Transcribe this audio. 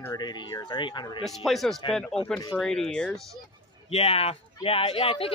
180 years or 880 This place has been open for 80 years. Yeah. I think.